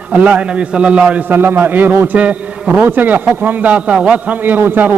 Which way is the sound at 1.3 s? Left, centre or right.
Right.